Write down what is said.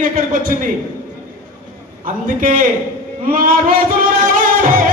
ఎక్కడికి వచ్చింది? అందుకే మా రోజులు రావాలి.